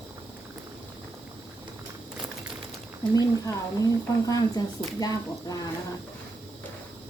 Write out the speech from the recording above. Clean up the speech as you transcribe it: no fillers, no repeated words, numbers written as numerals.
ขมิ้นขาวนี่ค่อนข้างจะสุกยากกว่าปลานะคะ